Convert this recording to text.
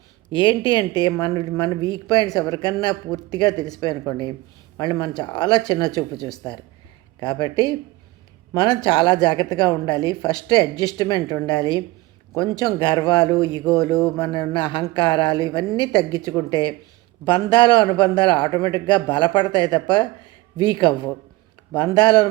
ఏంటి అంటే మన వీక్ పాయింట్స్ ఎవరికన్నా పూర్తిగా తెలిసిపోయాయనుకోండి, వాళ్ళు మనం చాలా చిన్న చూపు చూస్తారు. కాబట్టి మనం చాలా జాగ్రత్తగా ఉండాలి. ఫస్ట్ అడ్జస్ట్మెంట్ ఉండాలి. కొంచెం గర్వాలు, ఇగోలు, మన ఉన్న అహంకారాలు ఇవన్నీ తగ్గించుకుంటే బంధాలు అనుబంధాలు ఆటోమేటిక్గా బలపడతాయి తప్ప వీక్ అవ్వవు. బంధాలు.